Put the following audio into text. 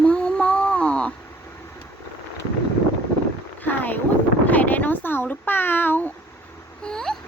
มอมอ ไข่อุ้ยไข่ไดโนเสาร์หรือเปล่า หืม?